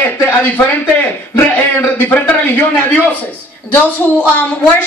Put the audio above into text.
A diferentes religiones, a dioses. Those who worship.